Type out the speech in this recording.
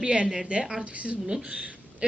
Bir yerlerde artık siz bulun.